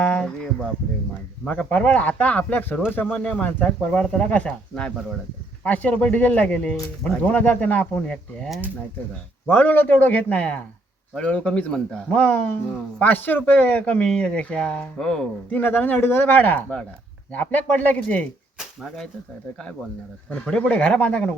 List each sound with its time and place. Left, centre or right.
0.0 s a sound: centre
1.5 s speech: centre
9.5 s speech: left; by 15.3 s centre
15.4 s speech: left
20.3 s speech: centre